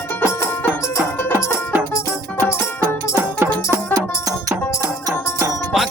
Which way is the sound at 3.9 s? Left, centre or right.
Right.